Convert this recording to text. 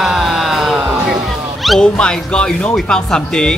Oh my god, you know we found something.